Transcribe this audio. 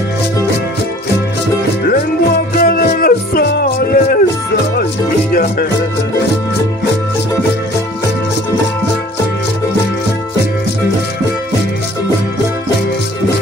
Lenguaje de los soles, ay, ya.